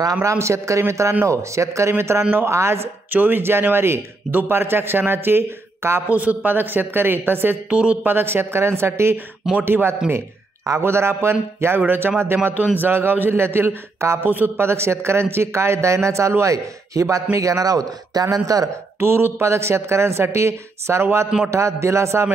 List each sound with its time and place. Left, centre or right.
0.0 s a man's voice: right
3.1 s a man's voice: right
6.0 s speech: right
7.7 s a man's voice: centre; by 18.7 s right
18.9 s a man's voice: right